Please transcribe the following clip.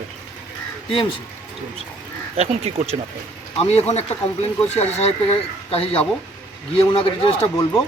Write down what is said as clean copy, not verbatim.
TMC. এখন কি করছেন আপনারা? আমি এখন একটা কমপ্লেন করছি, আজি সাহেবের কাছে যাব, গিয়ে ওনাকে ডিটেলসটা বলবো।